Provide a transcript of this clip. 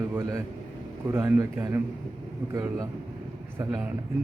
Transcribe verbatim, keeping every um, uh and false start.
അതുപോലെ ഖുർആൻ വയ്ക്കാനും ഒക്കെയുള്ള സ്ഥലമാണ്.